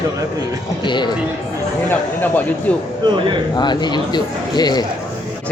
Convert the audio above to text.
Okey. Ni nak buat YouTube. Oh, ya. Ah, ni YouTube. Okey.